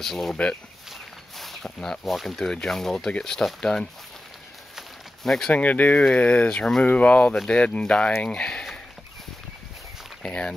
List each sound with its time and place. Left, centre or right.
0.0 s speech: centre
1.4 s speech: centre
5.2 s speech: centre
5.5 s speech: left
10.2 s speech: centre